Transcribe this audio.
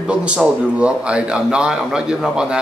Building the Solidoodle up. I'm not giving up on that.